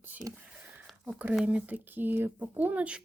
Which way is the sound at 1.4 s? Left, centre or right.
Right.